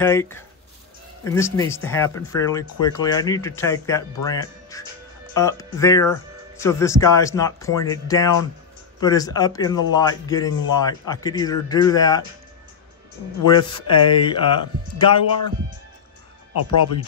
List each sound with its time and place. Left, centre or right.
0.0 s speech: centre
13.5 s speech: centre